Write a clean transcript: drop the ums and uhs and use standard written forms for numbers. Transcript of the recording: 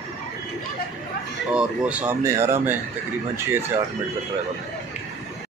और वो सामने हरम है, तकरीबन 6 से 8 मिनट का ट्रैवल है।